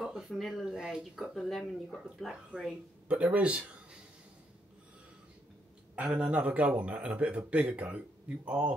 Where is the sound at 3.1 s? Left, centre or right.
Centre.